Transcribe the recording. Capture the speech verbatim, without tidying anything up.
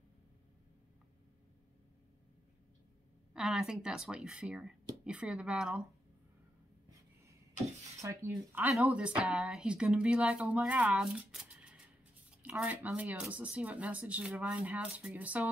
And I think that's what you fear. You fear the battle. It's like you, I know this guy. He's gonna be like, oh my God. All right, my Leos, let's see what message the divine has for you. So